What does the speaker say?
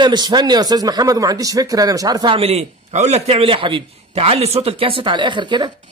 مش فني يا أستاذ محمد وما عنديش فكرة، أنا مش عارف اعمل إيه. هقول لك تعمل إيه يا حبيبي. تعلي صوت الكاسيت على الآخر كده.